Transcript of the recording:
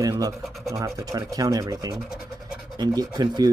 And look. Don't have to try to count everything and get confused.